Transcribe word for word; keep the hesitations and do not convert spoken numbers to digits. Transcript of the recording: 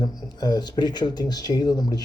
Spiritual things ചെയ്ത് നമ്മൾ.